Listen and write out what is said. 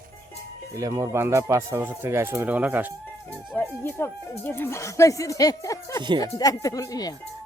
এলে মোর বান্দা 5-6 বছর থেকে আসে এটা কোনো কাজ। ইয়েটা ভালো হয়েছে রে, দেখতে বলি না।